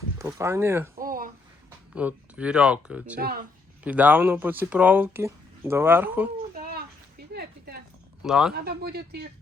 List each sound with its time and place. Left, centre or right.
0.2 s speech: centre
1.0 s a sound: right
2.0 s speech: centre
3.2 s speech: right
3.8 s speech: centre
6.6 s a sound: right
8.2 s speech: centre
8.5 s speech: right